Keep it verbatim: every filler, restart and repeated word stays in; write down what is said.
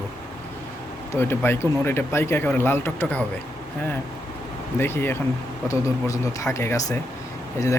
তো এটা বাইকোনুর, এটা পাইকে একেবারে লাল টকটকা হবে। হ্যাঁ, দেখি এখন কত দূর পর্যন্ত থাকে গাছে। এই যে।